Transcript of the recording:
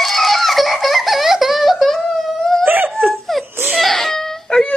Are you